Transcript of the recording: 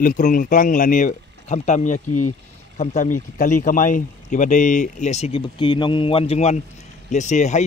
Lyngkrung lyngklang lane khamtam ïa ki kali kamai kiba dei lehse ki nongwan jingwan lehse ha.